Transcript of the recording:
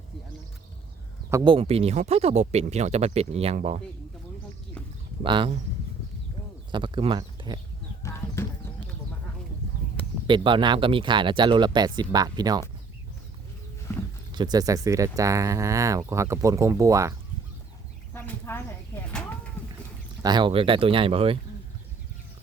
ผักบุ้งปีนี้ห้องไผก็บ่เป็นพี่น้องจะมันเป็นอีหยังบ่ เป็นก็บ่มีใครกิน อ้าว สาบคือมักแท้ ตายบ่มาเอา เป็ดเบาน้ำก็มีขายนะจ๊ะโลละ80 บาทพี่น้อง ชุดจะสั่งซื้อนะจ้าก็หักกระปนคงบัว ถ้ามีท้ายให้แขก แต่ให้ผมอยากได้ตัวใหญ่บ่เฮ้ย